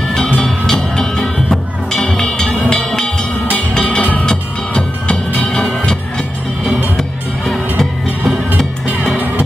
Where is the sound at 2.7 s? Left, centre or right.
Centre.